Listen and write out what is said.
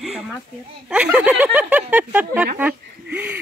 Kamapir.